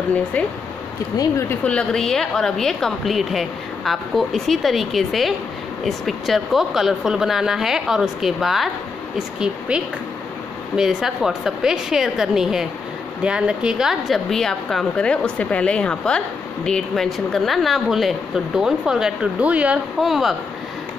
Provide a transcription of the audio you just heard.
करने से कितनी ब्यूटीफुल लग रही है और अब ये कंप्लीट है। आपको इसी तरीके से इस पिक्चर को कलरफुल बनाना है और उसके बाद इसकी पिक मेरे साथ व्हाट्सएप पे शेयर करनी है। ध्यान रखिएगा, जब भी आप काम करें उससे पहले यहाँ पर डेट मेंशन करना ना भूलें। तो don't forget to do your homework.